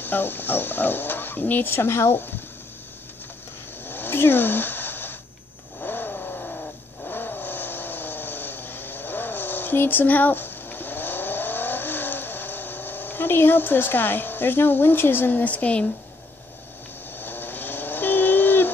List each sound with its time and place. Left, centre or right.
0.0 s speech: left
3.8 s cat: left
5.8 s vehicle: left
17.2 s a sound: left